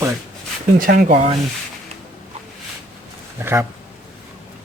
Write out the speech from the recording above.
เปิดเครื่องชั่งก่อน นะครับ